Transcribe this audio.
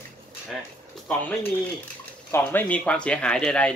นะกล่องไม่มีความเสียหายใดๆ